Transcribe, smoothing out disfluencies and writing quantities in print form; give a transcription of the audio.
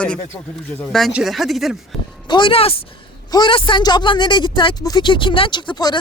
Elif'e çok kötü bir ceza vereceğim. Bence de. Hadi gidelim. Poyraz. Poyraz, sence ablan nereye gitti? Bu fikir kimden çıktı Poyraz?